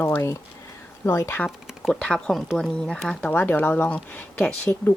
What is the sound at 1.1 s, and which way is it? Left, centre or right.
Speech, left.